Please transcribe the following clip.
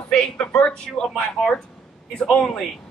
Faith, the virtue of my heart is only.